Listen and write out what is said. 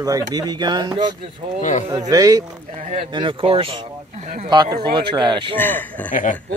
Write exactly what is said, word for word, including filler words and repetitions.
Like B B guns, a vape, and of course, pocket full of trash.